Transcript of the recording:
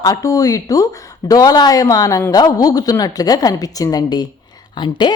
అటూ ఇటూ డోలాయమానంగా ఊగుతున్నట్లుగా కనిపించిందండి. అంటే.